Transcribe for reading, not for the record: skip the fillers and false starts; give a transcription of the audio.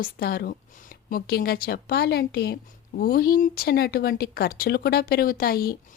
వస్తారు. ముఖ్యంగా చెప్పాలంటే ఊహించనటువంటి ఖర్చులు కూడా పెరుగుతాయి.